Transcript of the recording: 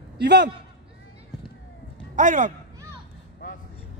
Ivan! Ајде, бе!